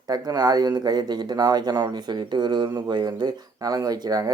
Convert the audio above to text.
டக்குன்னு ஆதி வந்து கையை தூக்கிட்டு நான் வைக்கணும் அப்படின்னு சொல்லிட்டு விறுவிறுன்னு போய் வந்து நலங்கு வைக்கிறாங்க.